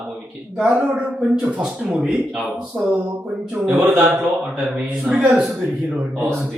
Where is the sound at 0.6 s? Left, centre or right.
Centre.